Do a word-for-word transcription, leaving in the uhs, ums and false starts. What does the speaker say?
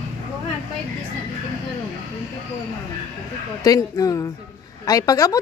Kuhan, five days na bitin karon. twenty-four ma'am. twenty-four. Twen- uh, ay pag abot.